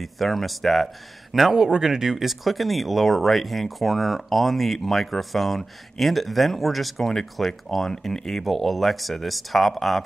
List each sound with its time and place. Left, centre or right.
0.0 s speech: centre
1.5 s speech: centre